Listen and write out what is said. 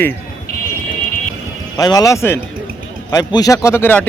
ভাই ভালো আছেন? ভাই পুঁই শাক কত করে আটি?